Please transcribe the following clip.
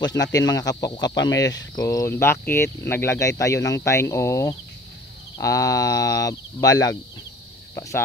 Post natin mga kapwa ko ka-farmers kung bakit naglagay tayo ng taing o balag sa.